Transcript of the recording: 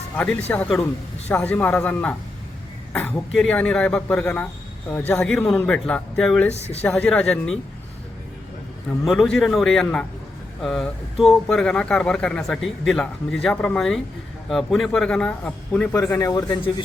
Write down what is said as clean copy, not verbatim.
आदिलशहाकडून शहाजी महाराजांना हुक्केरी आणि रायबाग परगणा जहागीर म्हणून भेटला, त्यावेळेस शहाजीराजांनी मलोजी रणवरे यांना तो परगणा कारभार करण्यासाठी दिला. म्हणजे ज्याप्रमाणे पुणे परगण्यावर त्यांचे.